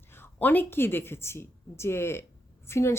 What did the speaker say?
অনেককেই দেখেছি যে।